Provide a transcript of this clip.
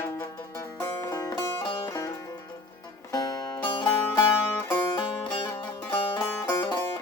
(no speech)